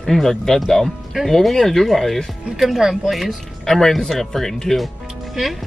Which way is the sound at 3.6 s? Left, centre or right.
Centre.